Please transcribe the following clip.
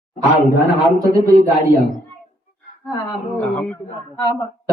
હારું, આને હારું થશે પછી ગાડી આવે. હા.